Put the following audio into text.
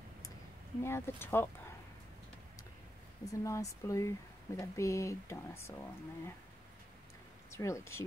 Now the top is a nice blue with a big dinosaur on there. It's really cute.